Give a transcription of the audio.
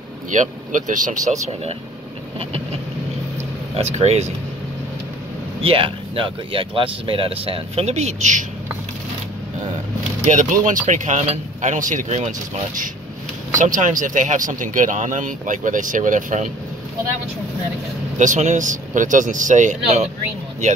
Yep. Look, there's some seltzer in there. That's crazy. Yeah, no, yeah, glass is made out of sand from the beach. Yeah, the blue one's pretty common. I don't see the green ones as much. Sometimes if they have something good on them, like where they say where they're from. Well, that one's from Connecticut. This one is, but it doesn't say. No, the green one. Yeah.